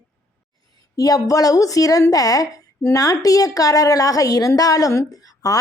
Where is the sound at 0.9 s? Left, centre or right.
Left.